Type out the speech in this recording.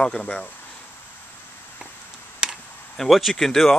Talking about. And what you can do